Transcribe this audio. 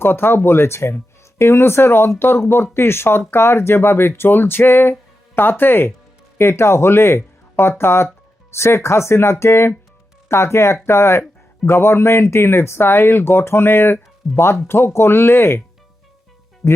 কথা বলেছেন। ইউনূসের অন্তর্বর্তী সরকার যেভাবে চলছে তাতে এটা হলে, অর্থাৎ শেখ হাসিনাকে তাকে একটা government in exile গঠনের বাধ্য করলে।